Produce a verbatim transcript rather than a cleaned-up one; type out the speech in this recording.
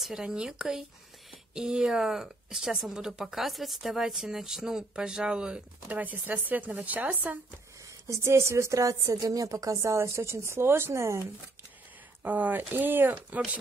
С Вероникой. И сейчас вам буду показывать. Давайте начну, пожалуй, давайте с рассветного часа. Здесь иллюстрация для меня показалась очень сложная. И, в общем,